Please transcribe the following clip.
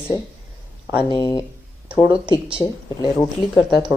અને થોડો થીક છે, એટલે રોટલી કરતાં થોડો.